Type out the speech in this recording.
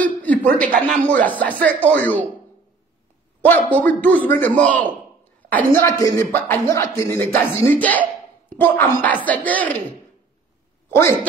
Hippolyte Kanambe oyo assassin oyo abomi 12 000 de mort, alingaka kende na États-Unis te, mpo ambassadeur oyo.